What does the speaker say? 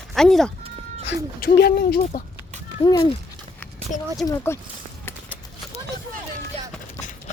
아니다. 좀비 한 명 죽었다. 좀비 한 명. 내가 하지 말 거야.